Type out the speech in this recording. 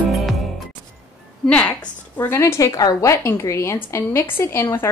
Next, we're going to take our wet ingredients and mix it in with our